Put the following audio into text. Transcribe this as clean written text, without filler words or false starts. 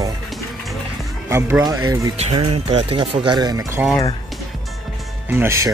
I brought a return, but I think I forgot it in the car. I'm not sure.